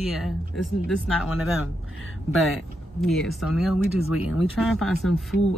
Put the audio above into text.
Yeah, this not one of them. But yeah, so now we just waiting. We trying to find some food.